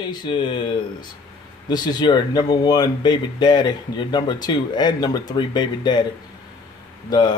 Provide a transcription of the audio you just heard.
Chasers. This is your number one baby daddy, your number two and number three baby daddy, the